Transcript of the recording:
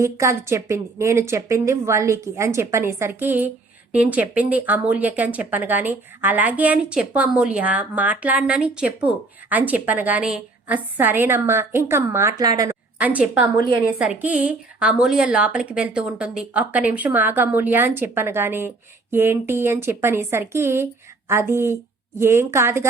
నీకు కాదు చెప్పింది, నేను చెప్పింది వల్లికి అని చెప్పనేసరికి, నేను చెప్పింది అమూల్యకి అని చెప్పాను కానీ, అలాగే అని చెప్పు అమూల్య, మాట్లాడనని చెప్పు అని చెప్పాను కానీ, సరేనమ్మా ఇంకా మాట్లాడను అని చెప్పి అమూల్య అనేసరికి అమూల్య లోపలికి వెళ్తూ ఉంటుంది. ఒక్క నిమిషం ఆగు అమూల్య అని చెప్పాను కానీ, ఏంటి అని చెప్పనేసరికి, అది ఏం కాదుగా.